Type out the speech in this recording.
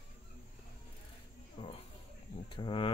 Oh, okay.